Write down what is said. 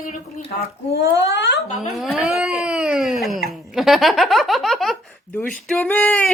কাকু। দুষ্টুমি।